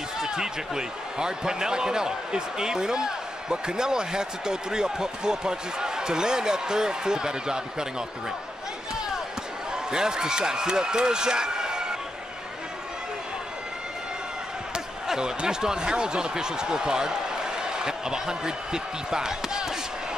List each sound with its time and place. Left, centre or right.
0.2 s speech: centre
9.8 s speech: centre
15.0 s speech: centre